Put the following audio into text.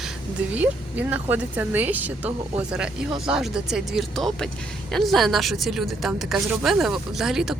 Двір, він знаходиться нижче того озера. Його завжди цей двір топить. Я не знаю, на що ці люди там таке зробили. Взагалі-то.